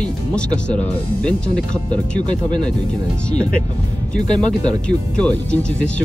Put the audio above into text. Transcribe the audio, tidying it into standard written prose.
もしかしたら連チャンで勝ったら9回食べないといけないし、9回負けたら今日は1日絶食。